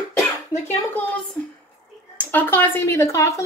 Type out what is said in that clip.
The chemicals are causing me to cough a